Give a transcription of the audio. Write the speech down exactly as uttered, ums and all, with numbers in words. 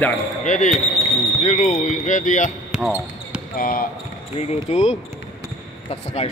Dan. Ready. Rilru ready a. Oh. Ah, rilru chu taksa kai.